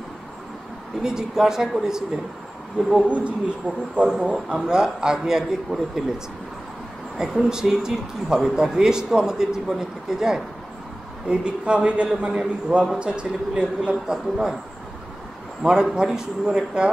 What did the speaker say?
তিনি জিজ্ঞাসা করেছিলেন যে বহু জিনিস, বহু কর্ম আমরা আগে আগে করে ফেলেছি, এখন সেইটির কি হবে? তার রেশ তো আমাদের জীবনে থেকে যায়। এই দীক্ষা হয়ে গেল মানে আমি ধোয়া মোছা ছেলেপুলে হয়ে গেলাম তা তো নয়। মহারাজ ভারী সুন্দর একটা